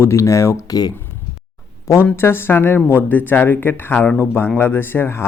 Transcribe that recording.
অধিনায়ককে। 50 রানের মধ্যে 4 উইকেট হারানো বাংলাদেশের।